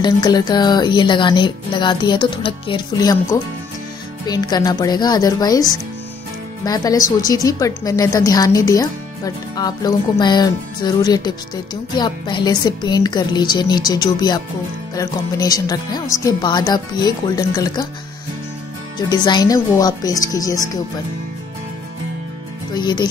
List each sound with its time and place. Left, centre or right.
0.0 s a woman's voice: centre
18.9 s a woman's voice: centre
22.8 s a woman's voice: centre